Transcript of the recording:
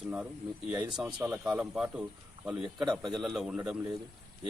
ఈ 5 సంవత్సరాల కాలం పాటు వాళ్ళు ఎక్కడ ప్రజలలో ఉండడం లేదు.